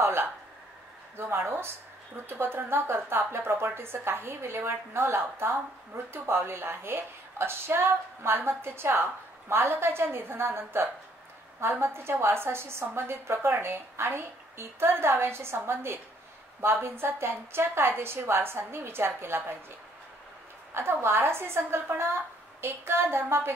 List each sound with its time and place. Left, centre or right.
0.0 s a sound: right
2.2 s a woman's voice: right
20.7 s a woman's voice: right